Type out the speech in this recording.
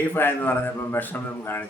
സേഫായെന്ന് പറഞ്ഞപ്പം വിഷമം കാണിച്ചു.